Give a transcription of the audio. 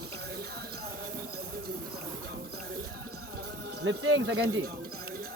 Lip sync सगळ्यांची.